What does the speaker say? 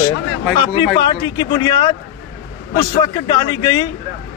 अपनी पार्टी की बुनियाद उस वक्त डाली गई।